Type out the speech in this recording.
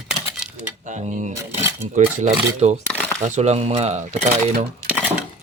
Yung concrete slab dito. Kaso lang, mga katae, no.